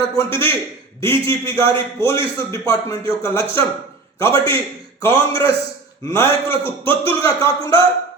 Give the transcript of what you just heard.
అటువంటిది డీజీపీ గారి police department యొక్క లక్ష్యం. కాబట్టి కాంగ్రెస్ నాయకులకు తొత్తులుగా కాకుండా